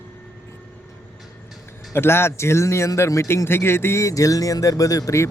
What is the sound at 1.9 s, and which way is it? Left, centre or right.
A man's voice, left.